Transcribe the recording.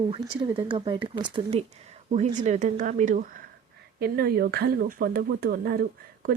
ఊహించిన విధంగా బయటకు వస్తుంది. ఊహించిన విధంగా మీరు ఎన్నో యోగాలను పొందబోతూ ఉన్నారు.